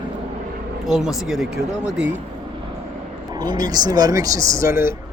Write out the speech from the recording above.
Olması gerekiyordu ama değil. Bunun bilgisini vermek için sizlerle.